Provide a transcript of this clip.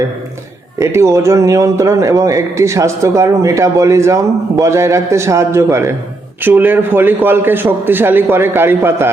এটি ওজন নিয়ন্ত্রণ এবং একটি স্বাস্থ্যকর মেটাবলিজম বজায় রাখতে সাহায্য করে। চুলের ফলিকলকে শক্তিশালী করে কারি পাতা।